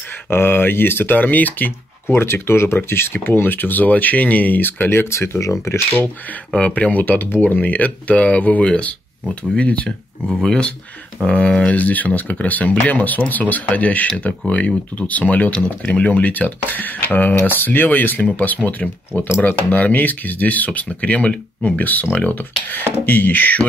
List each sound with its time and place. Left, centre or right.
0.3 s speech: left
2.0 s speech: left
5.1 s speech: left
6.7 s speech: left; by 10.7 s centre
11.2 s speech: left
22.1 s speech: left